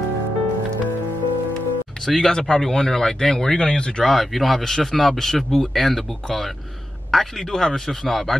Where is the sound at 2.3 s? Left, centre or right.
Centre.